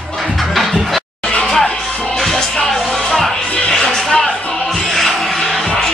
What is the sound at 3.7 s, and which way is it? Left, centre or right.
Music, centre.